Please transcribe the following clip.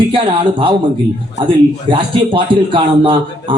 ാണ് ഭാവമെങ്കിൽ അതിൽ രാഷ്ട്രീയ പാർട്ടികൾ കാണുന്ന.